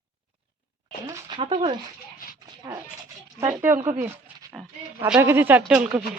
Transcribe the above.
হাতে করে চারটে ওলকপি, আধা কেজি চারটে ওলকপি।